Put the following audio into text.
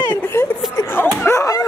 Oh my.